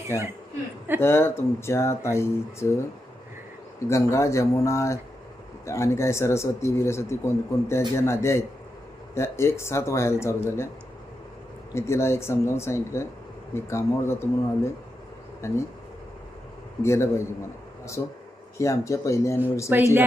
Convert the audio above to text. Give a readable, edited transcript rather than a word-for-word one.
काय तर तुमच्या ताईचं गंगा, जमुना आणि काय सरस्वती विरस्वती कोणकोणत्या ज्या नद्या आहेत त्या एक साथ व्हायला चालू झाल्या. मी तिला एक समजावून सांगितलं, मी कामावर जातो म्हणून आलो आणि गेलं पाहिजे मला. असो, ही आमच्या पहिली ॲनिव्हर्सरी. पहिल्या.